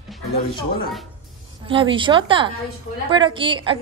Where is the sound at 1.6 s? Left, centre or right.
Centre.